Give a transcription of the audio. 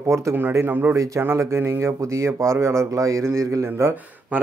போகிறதுக்கு முன்னாடி நம்மளுடைய சேனலுக்கு நீங்கள் புதிய பார்வையாளர்களாக இருந்தீர்கள் என்றால்